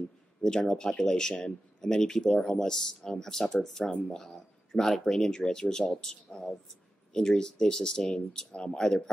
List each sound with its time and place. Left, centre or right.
0.4 s speech: centre
7.2 s speech: centre